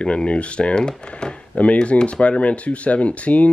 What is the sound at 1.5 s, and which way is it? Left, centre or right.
Speech, left.